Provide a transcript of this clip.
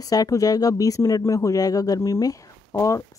Set हो जाएगा, 20 minute में हो जाएगा गर्मी में। और।